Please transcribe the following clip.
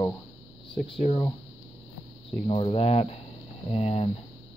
So you can order that. And